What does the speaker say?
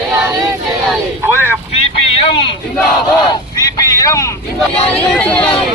CPM, CPM.